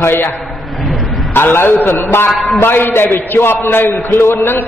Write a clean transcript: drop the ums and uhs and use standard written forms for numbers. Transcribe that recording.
ឥឡូវសម្បត្តិ3ដែលវាជាប់នៅខ្លួនហ្នឹង។